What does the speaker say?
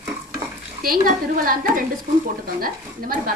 தேங்காய் திருவலாக இருந்தால் 2 ஸ்பூன் போட்டுக்கோங்க. இந்த மாதிரி.